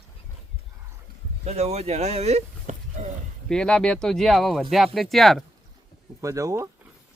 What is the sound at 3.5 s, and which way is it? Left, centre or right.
Speech, centre.